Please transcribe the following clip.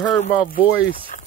Heard my voice.